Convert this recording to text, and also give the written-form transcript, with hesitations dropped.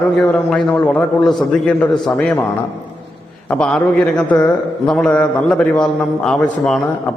ആരോഗ്യപരമായി നമ്മൾ വളരെ കൂടുതൽ ശ്രദ്ധിക്കേണ്ട ഒരു സമയമാണ്. അപ്പോൾ ആരോഗ്യരംഗത്ത് നമ്മൾ നല്ല പരിപാലനം ആവശ്യമാണ്.